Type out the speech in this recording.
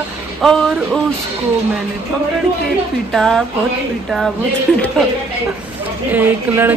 और उसको मैंने पकड़ के पीटा, बहुत पीटा, बहुत पीटा। एक लड़का।